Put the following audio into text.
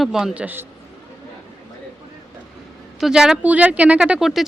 50। তো যারা পূজার কেনাকাটা করতে